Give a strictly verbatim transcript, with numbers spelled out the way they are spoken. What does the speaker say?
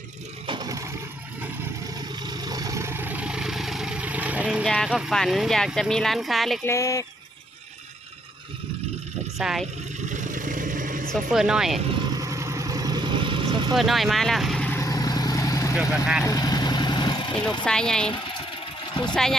ปริญญาก็ฝันอยากจะมีร้านค้าเล็กๆลูกสายโซเฟอร์น้อยโซเฟอร์น้อยมาแล้ว เกือบกระขาด นี่ลูกชายใหญ่ลูกชายใหญ่.